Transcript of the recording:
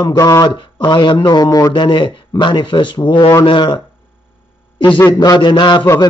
God. I am no more than a manifest warner. Is it not enough of a